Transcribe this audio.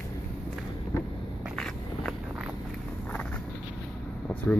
I threw